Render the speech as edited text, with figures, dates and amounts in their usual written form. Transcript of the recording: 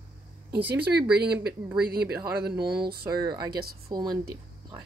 He seems to be breathing a bit harder than normal, so I guess a formalin dip might